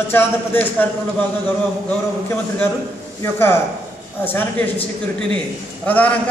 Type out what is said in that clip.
స్వచ్ఛ ఆంధ్రప్రదేశ్ కార్యక్రమంలో భాగంగా గౌరవ ముఖ్యమంత్రి గారు ఈ యొక్క శానిటేషన్ సెక్యూరిటీని ప్రధానంగా.